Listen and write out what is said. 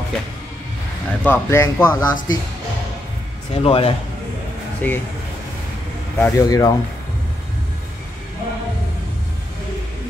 Okay. ꯀꯣ, ꯄ꯭ꯂꯦꯡ ꯀꯣ, ꯂꯥꯁꯇꯤ ꯁꯤ ꯂꯣꯏꯔꯦ꯫ ꯁꯤꯒꯤ ꯀꯥꯔꯗꯤꯑꯣꯒꯤ ꯔꯥꯎꯟ꯫